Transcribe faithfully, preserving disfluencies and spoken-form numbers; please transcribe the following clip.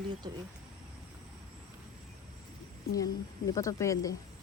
Dito eh. Yan. Hindi pa to pwede.